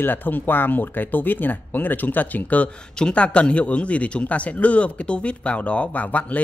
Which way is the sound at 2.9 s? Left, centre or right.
Left.